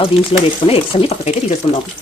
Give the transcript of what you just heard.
దినుసులో వేసుకున్న ఎగ్స్ అన్ని పక్కకైతే తీసేసుకుందాం.